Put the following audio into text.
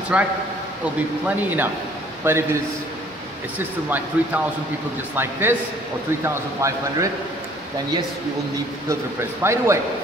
Track, it'll be plenty enough. But if it is a system like 3,000 people just like this, or 3,500, then yes, you will need filter press. By the way,